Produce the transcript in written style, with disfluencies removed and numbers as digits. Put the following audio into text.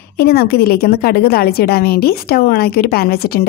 ഇനി നമുക്കിതിലേക്കൊന്ന് കടുക് താളിച്ചിടാൻ വേണ്ടി സ്റ്റൗ ഓണാക്കി ഒരു പാൻ വെച്ചിട്ടുണ്ട്.